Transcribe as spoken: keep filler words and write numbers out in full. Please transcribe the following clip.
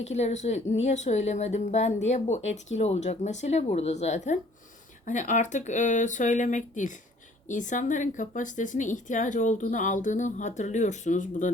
Niye söylemedim ben diye bu etkili olacak. Mesele burada zaten. Hani artık e, söylemek değil. İnsanların kapasitesine ihtiyacı olduğunu aldığını hatırlıyorsunuz. Bu da.